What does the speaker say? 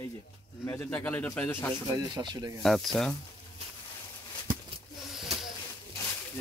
এই যে magenta colour, এটা প্রাইস 700 টাকা। 700 টাকা। আচ্ছা।